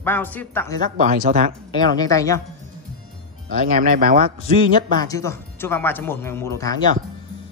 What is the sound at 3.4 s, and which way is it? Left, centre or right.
Speech, right.